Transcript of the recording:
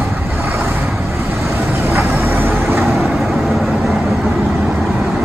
(no speech)